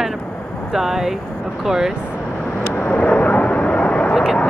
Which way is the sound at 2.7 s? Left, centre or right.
Left.